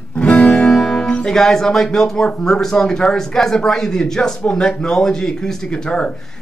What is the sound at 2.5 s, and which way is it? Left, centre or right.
Speech, centre.